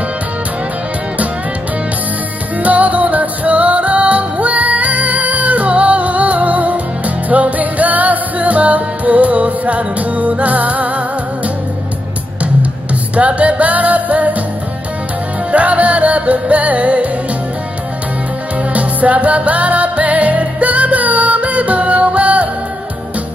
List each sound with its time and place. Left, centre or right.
2.6 s music: right
13.1 s music: right
15.5 s music: right
18.7 s music: right